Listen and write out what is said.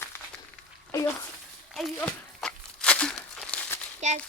Ayo. Ayo. Gel.